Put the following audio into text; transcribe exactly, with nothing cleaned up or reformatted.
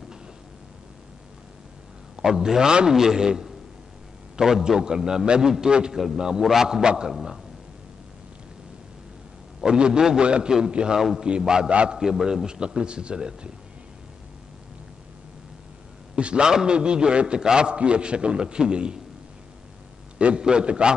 और ध्यान ये है तवज्जो करना, मेडिटेट करना, मुराकबा करना। और ये दो गोया कि उनके यहाँ उनकी इबादत के बड़े मुस्तकिल सिलसिले थे। इस्लाम में भी जो एतिकाफ की एक शक्ल रखी गई, एक तो एतिकाफ।